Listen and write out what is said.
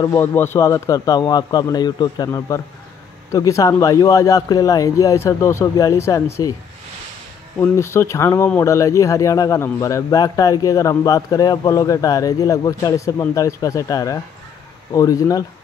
बहुत बहुत स्वागत करता हूं आपका अपने यूट्यूब चैनल पर। तो किसान भाइयों, आज आपके लिए लाए हैं जी आइसर 242 NC 1996 model है जी, हरियाणा का नंबर है। बैक टायर की अगर हम बात करें, अपोलो के टायर है जी, लगभग 40 से 45 पैसे टायर है ओरिजिनल।